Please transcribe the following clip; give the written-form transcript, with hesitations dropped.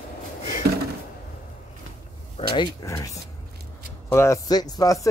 Right? So that's 6 by 6.